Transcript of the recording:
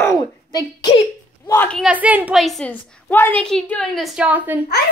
They keep locking us in places. Why do they keep doing this, Jonathan? I